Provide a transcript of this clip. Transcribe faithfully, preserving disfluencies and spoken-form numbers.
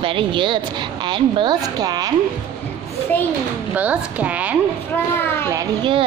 Very good. And birds can sing. Birds can fly. Very good.